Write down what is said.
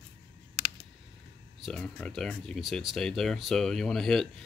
So right there, as you can see, it stayed there. So you want to hit